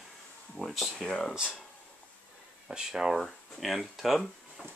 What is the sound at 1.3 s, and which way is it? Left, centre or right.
Speech, centre.